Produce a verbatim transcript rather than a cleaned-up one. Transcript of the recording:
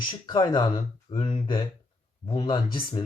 Işık kaynağının önünde bulunan cismin